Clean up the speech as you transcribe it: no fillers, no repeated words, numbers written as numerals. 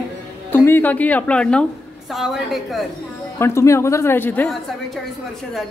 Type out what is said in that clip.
तुम्ही काकी, आपलं आडनाव? सावर्डेकर. पण तुम्ही अगोदरच राहायचे ते? 44 वर्ष झाली.